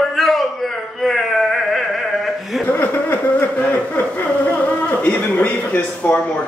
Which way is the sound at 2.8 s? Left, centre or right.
Left.